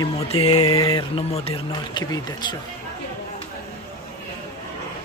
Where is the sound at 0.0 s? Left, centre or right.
Left.